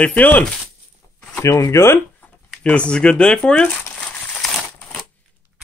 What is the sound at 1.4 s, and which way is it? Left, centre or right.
Speech, left.